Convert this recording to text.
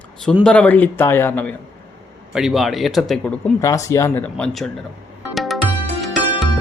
சுந்தரவள்ளி தாயார் நவியம் வழிபாடு ஏற்றத்தை கொடுக்கும். ராசியா நிறம் மஞ்சள் நிறம்.